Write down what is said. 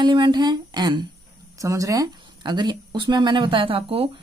Element हैं? N. समझ रहे हैं? अगर उसमें मैंने बताया था आपको।